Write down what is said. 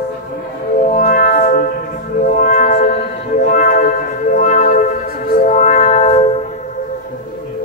(no speech)